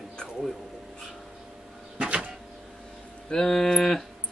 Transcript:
Coils.